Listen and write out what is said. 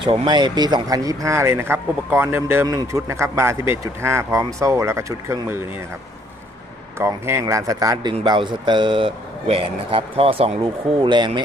โฉมใหม่ปี 2025 เลยนะครับ อุปกรณ์เดิมๆ 1 ชุดนะครับ บาร์ 11.5 พร้อมโซ่แล้วก็ชุดเครื่องมือนี่นะครับ กองแห้งลานสตาร์ทดึงเบาสเตอร์แหวนนะครับ ท่อ2รูคู่แรงไม่